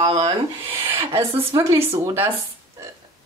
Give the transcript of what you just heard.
Mann. Es ist wirklich so, dass